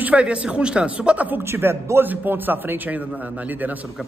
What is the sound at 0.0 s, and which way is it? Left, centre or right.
A man's voice, centre.